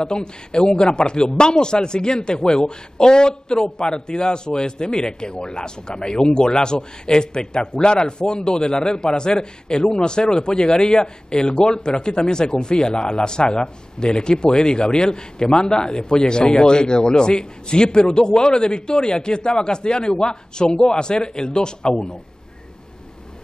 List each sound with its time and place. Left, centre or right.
0.0 s speech: left